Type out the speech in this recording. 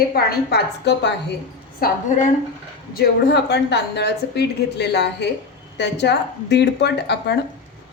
हे पाणी 5 कप आहे. साधारण जेवढं आपण तांदळाचं पीठ घेतलेलं आहे त्याच्या दीडपट आपण.